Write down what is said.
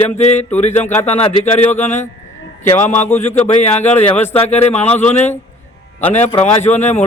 માધ્યમથી ટુરિઝમ ખાતાના અધિકારીઓને કહેવા માગું છું કે ભાઈ, આગળ વ્યવસ્થા કરે માણસોને અને પ્રવાસીઓને.